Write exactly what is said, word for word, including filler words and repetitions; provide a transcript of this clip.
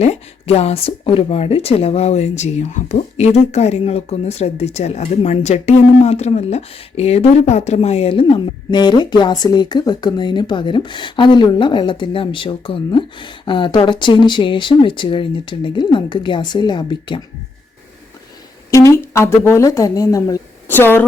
ഗ്യാസും ഒരുപാട് ചിലവാകുകയും ചെയ്യും. അപ്പോൾ ഇത് കാര്യങ്ങളൊക്കെ ഒന്ന് ശ്രദ്ധിച്ചാൽ, അത് മൺചട്ടി എന്ന് മാത്രമല്ല ഏതൊരു പാത്രമായാലും നമ്മൾ നേരെ ഗ്യാസിലേക്ക് വെക്കുന്നതിന് പകരം അതിലുള്ള വെള്ളത്തിന്റെ അംശമൊക്കെ ഒന്ന് തുടച്ചതിന് ശേഷം വെച്ച് കഴിഞ്ഞിട്ടുണ്ടെങ്കിൽ നമുക്ക് ഗ്യാസ് ലാഭിക്കാം. ഇനി അതുപോലെ തന്നെ നമ്മൾ ചോറ്.